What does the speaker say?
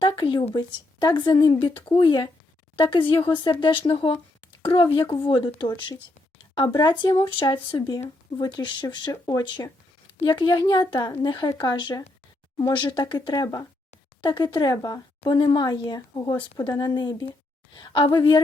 Так любить, так за ним бідкує, так із його сердешного кров як воду точить. А братія мовчать собі, витріщивши очі, як ягнята, нехай каже, може, так і треба, так і треба, бо немає Господа на небі. А ви